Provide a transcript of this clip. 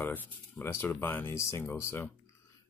But I started buying these singles, so.